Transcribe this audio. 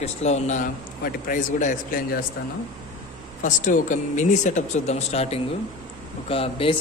మార్కెట్స్లో ఉన్న వాటి ప్రైస్ కూడా ఎక్స్ప్లెయిన్ చేస్తాను. ఫస్ట్ ఒక మినీ సెటప్ చూద్దాం. స్టార్టింగ్ ఒక బేసిక్.